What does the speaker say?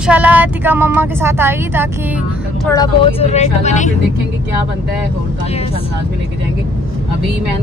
इंशाल्लाह अतिका मम्मा के साथ आएगी ताकि थोड़ा बहुत रेट बने। फिर देखेंगे क्या बनता है और कल इंशाल्लाह लाजमी लेके जाएंगे। अभी मैं।